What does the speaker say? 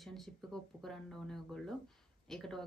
Relationship එක ඔප්පු කරන්න ඕනේ ඔයගොල්ලෝ. ඒකට.